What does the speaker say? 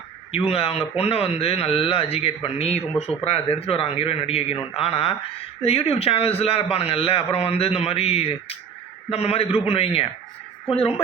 இவங்க அவங்க பொண்ணை வந்து நல்லா எஜுகேட் பண்ணி ரொம்ப சூப்பராக அதை எடுத்துகிட்டு வராங்க ஹீரோயின் நடிக்க வைக்கணும்னு. ஆனால் இந்த யூடியூப் சேனல்ஸ்லாம் இருப்பானுங்கல்ல, அப்புறம் வந்து இந்த மாதிரி நம்மள மாதிரி குரூப்னு வைங்க, கொஞ்சம் ரொம்ப.